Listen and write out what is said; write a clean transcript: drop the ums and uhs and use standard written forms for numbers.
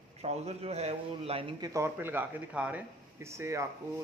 Trouser जो है वो लाइनिंग के तौर पे लगा के दिखा रहे हैं, इससे आपको।